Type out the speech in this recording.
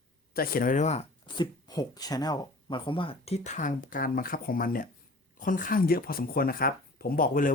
จะเขียนไว้ด้วยว่า 16 Channel หมายความว่าทิศทางการบังคับของมันเนี่ย ค่อนข้างเยอะพอสมควรนะครับ ผมบอกไว้เลย